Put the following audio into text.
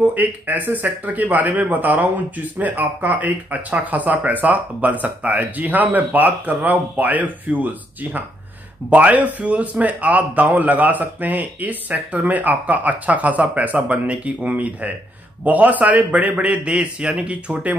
एक ऐसे सेक्टर के बारे में बता रहा हूं जिसमें आपका एक अच्छा खासा पैसा बन सकता है। जी हां, मैं बात कर रहा हूं बायोफ्यूल्स। जी हां, बायोफ्यूल्स में आप दांव लगा सकते हैं। इस सेक्टर में आपका अच्छा खासा पैसा बनने की उम्मीद है। बहुत सारे बड़े बड़े देश यानी कि छोटे